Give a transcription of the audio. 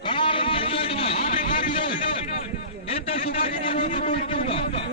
Ente Subaji.